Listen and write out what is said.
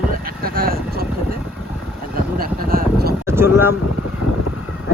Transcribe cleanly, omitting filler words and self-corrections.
1 টাকা চপ খেতে, আর দাদুর 1 টাকা চপ। চললাম।